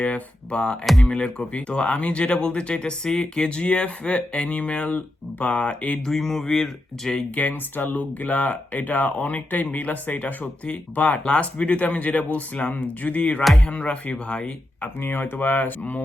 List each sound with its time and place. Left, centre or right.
0.0 s speech: left
0.9 s speech: centre
1.1 s speech: left
6.1 s speech: centre
7.3 s speech: left
15.0 s speech: left